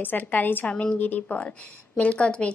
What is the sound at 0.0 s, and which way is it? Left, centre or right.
A woman's voice, left.